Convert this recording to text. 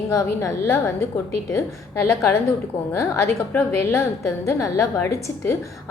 தேங்காவையும் நல்லா வந்து கொட்டிட்டு நல்லா கலந்து விட்டுக்கோங்க. அதுக்கப்புறம் வெல்லத்தை வந்து நல்லா வடிச்சிட்டு.